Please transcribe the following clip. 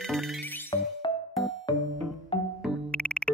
(no speech)